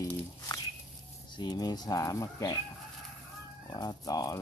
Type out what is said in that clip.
4 เมษามาแกะ ว่าต่อ